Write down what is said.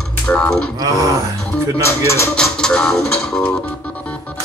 Ah, could not get it.